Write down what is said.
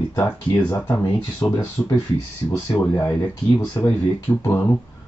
Ele está aqui exatamente sobre a superfície. Se você olhar ele aqui, você vai ver que o plano